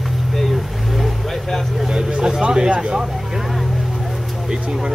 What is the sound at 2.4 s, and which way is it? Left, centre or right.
Speech, right.